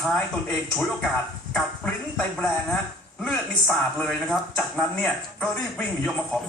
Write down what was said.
ท้ายตนเองฉวยโอกาสกัดลิ้นเต็มแรงฮะเลือดนี่สาดเลยนะครับ จากนั้นเนี่ยก็รีบวิ่งหนีออกมาขอ